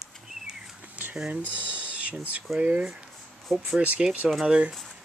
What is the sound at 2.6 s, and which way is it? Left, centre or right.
Speech, right.